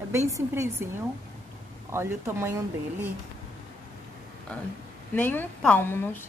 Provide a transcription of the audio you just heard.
É bem simplesinho. Olha o tamanho dele. Nenhum palmo, não.